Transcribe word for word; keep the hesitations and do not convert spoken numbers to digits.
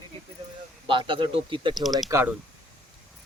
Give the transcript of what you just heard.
भाताचा टोप तिथं ठेवलाय काढून.